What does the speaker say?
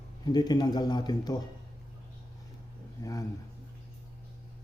Hindi tinanggal natin to. Ayan.